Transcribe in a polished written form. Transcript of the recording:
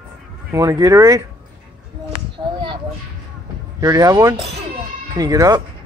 You want a Gatorade? No, I already have one. You already have one? Yeah. Can you get up?